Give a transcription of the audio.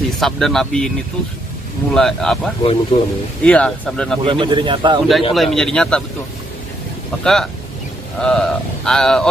Si sabda Nabi ini tuh mulai apa? Mulai muncul namanya. Iya, sabda Nabi ini mulai menjadi nyata. Mulai menjadi nyata, betul. Maka